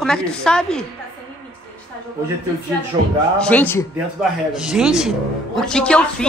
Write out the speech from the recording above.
Como é que tu sabe? Hoje é teu dia de jogar, mas dentro da regra. Gente, o que que eu fiz?